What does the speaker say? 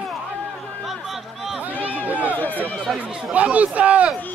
Vamos!